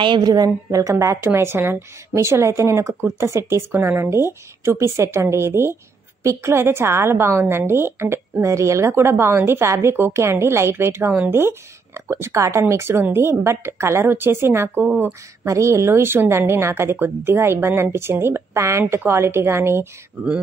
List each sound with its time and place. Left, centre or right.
0.2 s a woman's voice: right
14.8 s speech: right
15.4 s a woman's voice: right